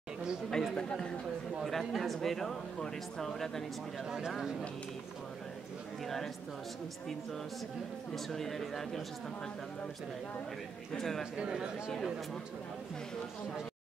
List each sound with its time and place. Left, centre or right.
0.5 s a man's voice: centre
1.6 s speech: centre
6.0 s speech: centre
8.3 s speech: centre
10.9 s a man's voice: centre
11.3 s speech: centre